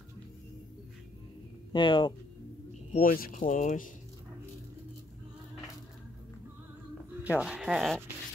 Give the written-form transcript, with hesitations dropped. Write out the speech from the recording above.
Now, boys' clothes. Got a hat.